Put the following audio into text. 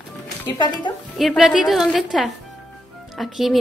¿Y el platito? ¿Y el platito dónde está? Aquí, mira.